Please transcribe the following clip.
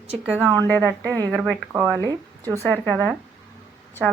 చిక్కగా ఉండేటట్టే ఎగరబెట్టుకోవాలి. చూసారు కదా, చాలా.